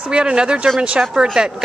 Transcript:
We had another German Shepherd that